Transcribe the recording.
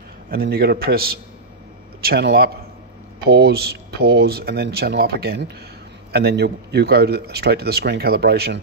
And then you got to press channel up, pause, pause, and then channel up again. And then you'll go straight to the screen calibration.